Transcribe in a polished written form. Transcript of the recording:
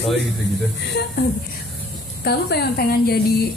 Oh gitu-gitu. Kamu pengen jadi.